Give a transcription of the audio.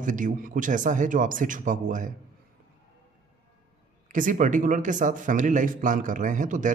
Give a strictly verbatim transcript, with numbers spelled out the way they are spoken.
With you, कुछ ऐसा है जो आपसे छुपा हुआ है। किसी पर्टिकुलर के साथ family life plan कर रहे हैं तो देयर।